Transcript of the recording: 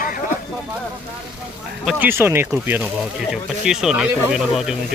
2501 રૂપિયાનો ભાવ થયો છે. 2501 રૂપિયાનો ભાવ. તમે.